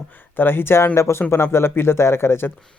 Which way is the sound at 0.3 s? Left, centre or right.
Left.